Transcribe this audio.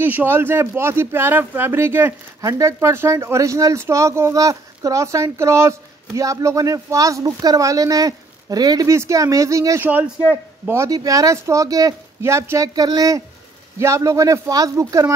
Shawls हैं, बहुत ही प्यारा फैब्रिक है, 100% ओरिजिनल स्टॉक होगा, cross and cross. ये आप लोगों ने फास्ट बुक करवा लेना है। रेट भी इसके अमेजिंग है शॉल्स के, बहुत ही प्यारा स्टॉक है, ये आप चेक कर लें। ये आप लोगों ने फास्ट बुक करवा।